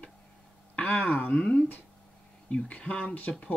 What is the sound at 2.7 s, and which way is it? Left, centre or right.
Speech, left.